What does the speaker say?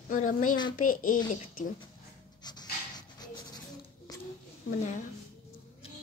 और अब मैं यहाँ पे ए लिखती हूँ, बनाया।